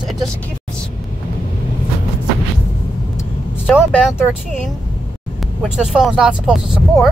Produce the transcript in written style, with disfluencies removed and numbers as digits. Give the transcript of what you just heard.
It just keeps still in band 13, which this phone is not supposed to support.